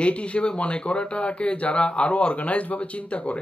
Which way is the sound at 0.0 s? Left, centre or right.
Left.